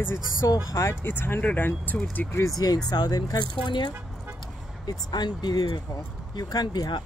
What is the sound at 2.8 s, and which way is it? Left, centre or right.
Speech, left.